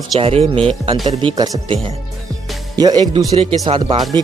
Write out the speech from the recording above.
चेहरे में अंतर भी कर सकते हैं। यह एक दूसरे के साथ बात भी।